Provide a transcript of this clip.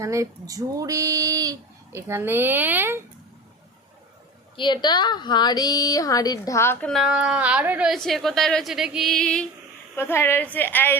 এখানে ঝুড়ি, এখানে কি এটা হাঁড়ি, হাঁড়ির ঢাকনা আরো রয়েছে। কোথায় রয়েছে দেখি, কোথায় রয়েছে? এই।